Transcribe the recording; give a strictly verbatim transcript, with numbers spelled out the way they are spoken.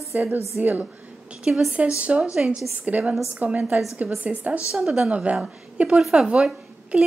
Seduzi-lo. O que que você achou, gente? Escreva nos comentários o que você está achando da novela. E, por favor, clique.